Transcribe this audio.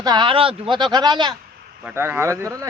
તો હારો જુઓ તો ખરા લ્યા. બટાકા હારા છે.